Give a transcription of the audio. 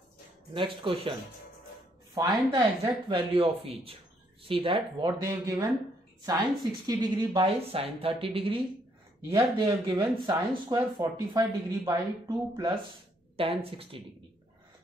Next question. Find the exact value of each. See that what they have given, sin 60 degree by sin 30 degree. Here they have given sin square 45 degree by 2 plus tan 60 degree.